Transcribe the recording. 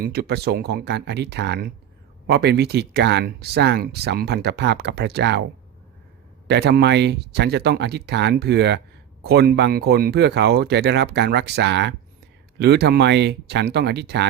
งจุดประสงค์ของการอธิษฐาน ว่าเป็นวิธีการสร้างสัมพันธภาพกับพระเจ้า แต่ทำไมฉันจะต้องอธิษฐานเผื่อคนบางคนเพื่อเขาจะได้รับการรักษา หรือทำไมฉันต้องอธิษฐาน